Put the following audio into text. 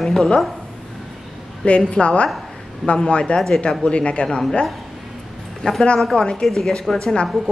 আমি হলো plane flower বা ময়দা যেটা বলি না কেন আমরা। আপনারা আমাকে অনেকে জিজ্ঞেস করেছেন আপু।